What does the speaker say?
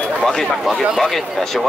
无要紧，无要紧，无要紧，来小。